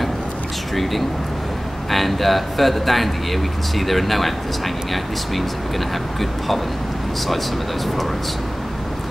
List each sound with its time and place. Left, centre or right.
1.9 s speech: centre